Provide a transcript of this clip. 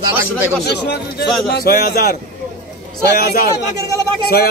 6000, 6000, 6।